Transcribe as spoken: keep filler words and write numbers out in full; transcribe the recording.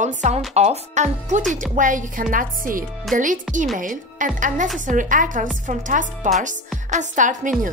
Sound off and put it where you cannot see it. Delete email and unnecessary icons from taskbars and start menu.